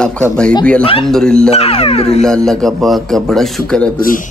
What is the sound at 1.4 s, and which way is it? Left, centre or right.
Speech, centre.